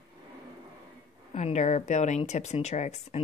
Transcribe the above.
under building tips and tricks, and